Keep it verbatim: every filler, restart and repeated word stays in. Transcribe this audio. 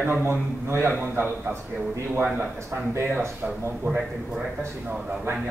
No, el món, no hi ha el món del, dels que ho diuen, els que estan bé, els, del món correcte i incorrecte, sinó del blanc i